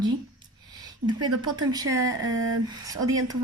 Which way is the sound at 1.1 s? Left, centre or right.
Centre.